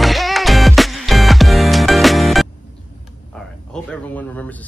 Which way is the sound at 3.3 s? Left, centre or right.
Centre.